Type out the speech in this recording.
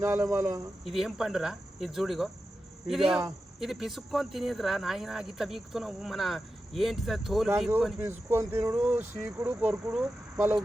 తినాలి మళ్ళా. ఇది ఏం పండురా? ఇది చూడిగో, ఇది పిసుక్కొని తినేదిరా నాయనా. గిట్ల వీకుతున్నావు మన ఏంటి తోలు నాకు వీక్కొని. పిసుకొని తినుడు, చీకుడు, కొరుకుడు మళ్ళీ.